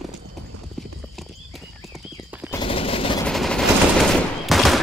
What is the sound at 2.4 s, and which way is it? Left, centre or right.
Machine gun, centre.